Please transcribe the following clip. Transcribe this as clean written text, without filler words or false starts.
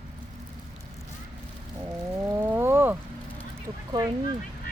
โอ้ ทุกคน